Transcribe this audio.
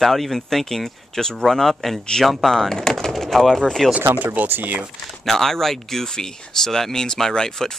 Without even thinking, just run up and jump on, however feels comfortable to you. Now I ride goofy, so that means my right foot